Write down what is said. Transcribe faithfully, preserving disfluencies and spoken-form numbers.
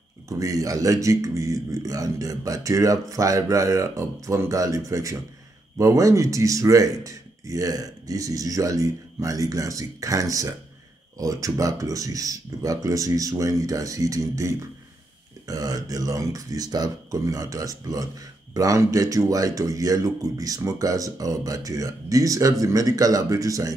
It could be allergic and bacterial, viral, or fungal infection. But when it is red, yeah, this is usually malignancy, cancer, or tuberculosis. Tuberculosis, when it has hit in deep uh, the lung, they start coming out as blood. Brown, dirty white, or yellow could be smokers or bacteria. This helps the medical laboratory scientists.